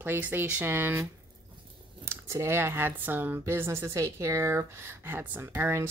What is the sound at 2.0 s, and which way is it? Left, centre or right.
Speech, right.